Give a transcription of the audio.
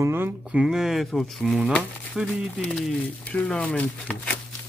이거는 국내에서 주문한 3D 필라멘트.